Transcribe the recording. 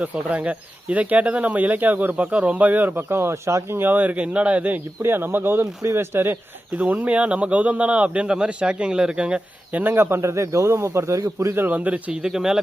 சொல்றாங்க. இதை கேட்டது நம்ம இலக்கியாவுக்கு ஒரு பக்கம் ரொம்பவே ஒரு பக்கம் ஷாக்கிங்காகவும் இருக்கு. என்னடா இது, இப்படியா நம்ம கௌதம் இப்படி பேசிட்டாரு, இது உண்மையா நம்ம கௌதம் தானா அப்படின்ற மாதிரி ஷாக்கிங்ல இருக்காங்க. என்னங்க பண்றது, கௌதமை பொறுத்த வரைக்கும் புரிதல் வந்துருச்சு. இதுக்கு மேல.